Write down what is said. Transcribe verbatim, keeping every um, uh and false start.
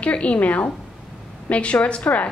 Your email, make sure it's correct.